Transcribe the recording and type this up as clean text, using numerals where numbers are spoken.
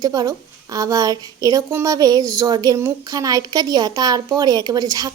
পারো। আবার এরকমভাবে জগের মুখখান আটকা দিয়া তারপরে একেবারে ঝাঁক।